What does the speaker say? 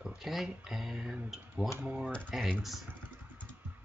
Okay, and one more eggs.